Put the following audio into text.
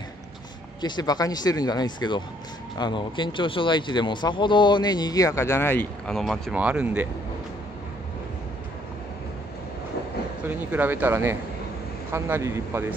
決してバカにしてるんじゃないですけど、県庁所在地でもさほどね、賑やかじゃない街もあるんで、それに比べたらね、かなり立派です。